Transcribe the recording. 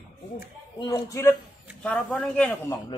Kun wong cilik sarapane kene ku, Mang.